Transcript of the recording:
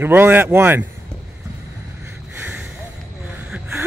We're only at one.